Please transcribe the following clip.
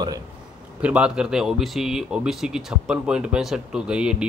है। फिर बात करते हैं ओबीसी की। ओबीसी की 56.65 तो गई है।